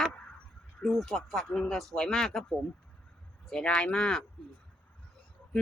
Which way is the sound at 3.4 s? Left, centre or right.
Centre.